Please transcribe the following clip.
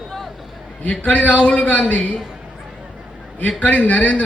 ఎక్కడి రాహుల్ గాంధీ, ఎక్కడి నరేంద్ర.